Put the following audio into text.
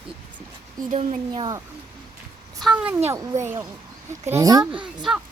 이름은요, 성은요 우예요. 우. 그래서 성.